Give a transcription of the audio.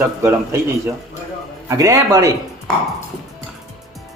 ગરમ થઈ ગઈ છે. આગરે બળે.